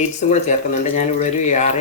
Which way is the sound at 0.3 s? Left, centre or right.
Left.